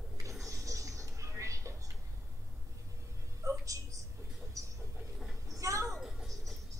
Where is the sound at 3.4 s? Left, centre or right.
Right.